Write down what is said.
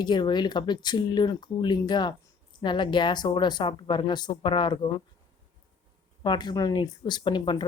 அடிக்கிற வெயிலுக்கு அப்படியே சில்லுன்னு கூலிங்காக நல்லா கேஸோடு சாப்பிட்டு பாருங்கள், சூப்பராக இருக்கும். வாட்டர்மெலன் இன்ஃப்யூஸ் பண்ணி பண்ணுறது.